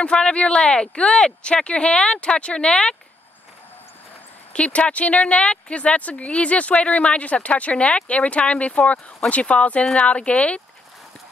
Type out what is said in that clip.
In front of your leg. Good. Check your hand, touch her neck. Keep touching her neck because that's the easiest way to remind yourself. Touch her neck every time before when she falls in and out of gait.